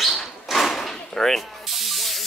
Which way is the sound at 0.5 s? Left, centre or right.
Centre.